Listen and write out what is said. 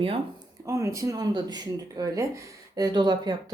Onun için onu da düşündük öyle. Dolap yaptık.